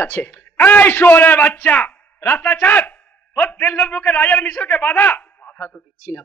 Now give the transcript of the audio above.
আছে। এই শুয়োরের বাচ্চা, রাস্তা ছাড়। তোর দিল্লির বুকে রাজার মিছিলকে বাধা। বাধা তো দিচ্ছি না।